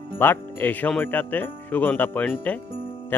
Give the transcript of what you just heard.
But এই সময়টাতে সুগন্ধা পয়েন্টে।